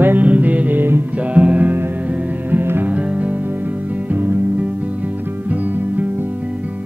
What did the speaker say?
When did it die?